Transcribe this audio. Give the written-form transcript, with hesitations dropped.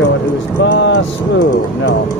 Show it who's boss. Ooh, no.